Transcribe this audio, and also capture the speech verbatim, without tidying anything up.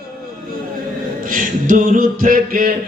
দূর থেকে।